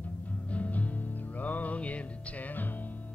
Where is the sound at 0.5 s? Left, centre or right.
Left.